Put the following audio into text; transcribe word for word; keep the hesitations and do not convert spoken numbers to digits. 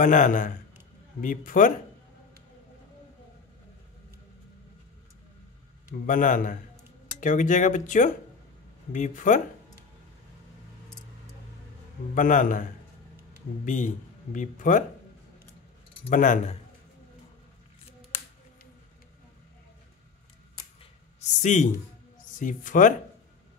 Banana, B for banana. क्या हो जाएगा बच्चों? B for banana, B B for banana. C, C for.